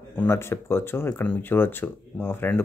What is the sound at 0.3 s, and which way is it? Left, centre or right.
Speech, left.